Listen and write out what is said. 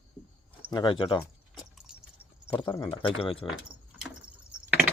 എന്നാ കഴിച്ചോട്ടോ, പുറത്തിറങ്ങണ്ട. കഴിച്ചോ കഴിച്ചോ കഴിച്ചോ.